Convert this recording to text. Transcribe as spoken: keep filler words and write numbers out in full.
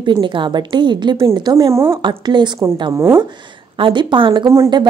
పిండి కాబట్టి ఇడ్లీ పిండితో మేము అట్లు వేసుకుంటాము. అది పానకం ఉంటే.